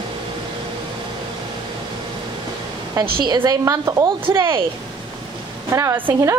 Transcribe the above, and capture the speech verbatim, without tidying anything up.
And she is a month old today. And I was thinking, oh,